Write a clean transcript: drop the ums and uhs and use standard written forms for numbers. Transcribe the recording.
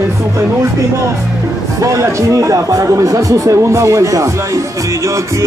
En su penúltimo boya chinita para comenzar su segunda vuelta.